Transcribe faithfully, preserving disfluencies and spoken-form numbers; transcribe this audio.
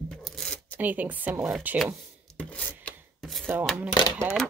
anything similar to. So I'm gonna go ahead.